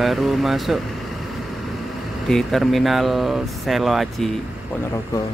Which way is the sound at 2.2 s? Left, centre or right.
Centre.